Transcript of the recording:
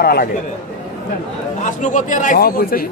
লাগে।